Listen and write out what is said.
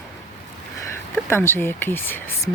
Та там же якийсь.